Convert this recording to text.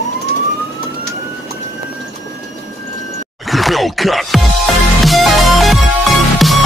Hellcat.